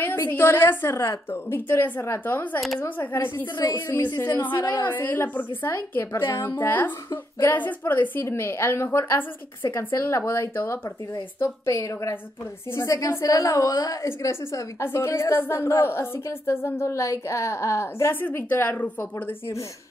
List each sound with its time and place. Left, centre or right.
0.0 s a woman's voice: left
3.5 s speech: left
4.2 s a woman's voice: left
11.7 s a woman's voice: left
14.0 s a woman's voice: left
18.2 s a woman's voice: left